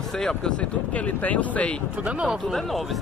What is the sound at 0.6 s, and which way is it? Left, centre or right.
Speech, left.